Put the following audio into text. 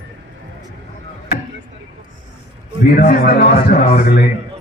Veera Varadarajan அவர்களே.